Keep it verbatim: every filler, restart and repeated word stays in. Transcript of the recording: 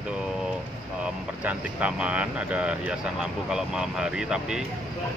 Untuk uh, mempercantik taman, ada hiasan lampu kalau malam hari, tapi